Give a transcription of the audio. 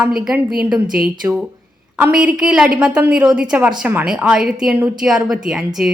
Lincoln വീണ്ടും ജയിച്ചു. അമേരിക്കയിൽ അടിമത്തം നിരോധിച്ച വർഷമാണ് 1865.